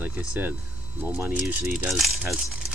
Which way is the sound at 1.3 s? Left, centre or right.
Right.